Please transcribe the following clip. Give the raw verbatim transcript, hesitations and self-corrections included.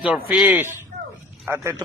Fish. At ito.